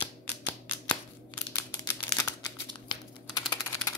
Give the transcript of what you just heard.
(no speech)